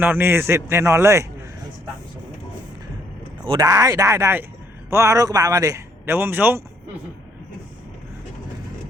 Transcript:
นอนนี่เสร็จแน่นอนเลย ให้สตาร์ทไปส่ง โอ้ ได้ ได้ ได้ พ่อเอารถกระบะมาดิ เดี๋ยวผมไปส่ง